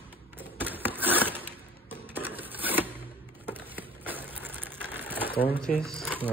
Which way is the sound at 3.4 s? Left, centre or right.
Centre.